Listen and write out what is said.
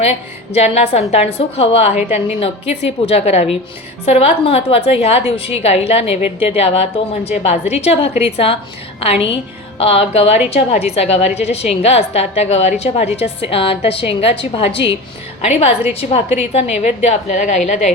ज्यांना संतान सुख हवं आहे त्यांनी नक्कीच ही पूजा करावी. सर्वात महत्त्वाचं, ह्या दिवशी गाईला नैवेद्य द्यावा तो म्हणजे बाजरीच्या भाकरीचा आणि गवारीच्या भाजीचा. गवारीच्या ज्या शेंगा असतात त्या गवारीच्या भाजीच्या त्या शेंगाची भाजी आणि बाजरीची भाकरीचा नैवेद्य आपल्याला गाईला द्यायचा.